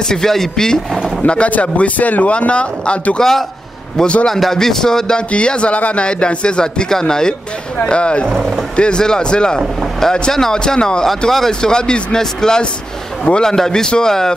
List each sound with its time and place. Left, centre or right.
0.1 s speech: centre
1.2 s speech: left
4.3 s speech: centre